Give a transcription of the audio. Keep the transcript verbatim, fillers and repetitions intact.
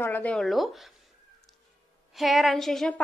ഉള്ളതേ ഉള്ളൂ. ഹെയർ അതിനുശേഷം.